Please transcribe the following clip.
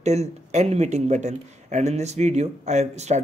till end meeting button. And in this video I have started.